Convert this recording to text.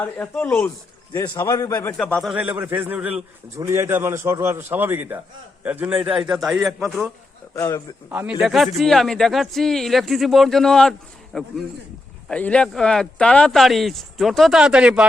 আর এত লুজ যে স্বাভাবিকভাবে একটা বাতাস আইলে পরে ফেজ নিউট্রাল ঝুলিয়ে এটা মানে শর্ট হওয়ার স্বাভাবিক এটা। এর জন্য এটা দায়ী একমাত্র আমি দেখাচ্ছি ইলেকট্রিসিটি বোর্ড যেন আর তাড়াতাড়ি, যত তাড়াতাড়ি পারে।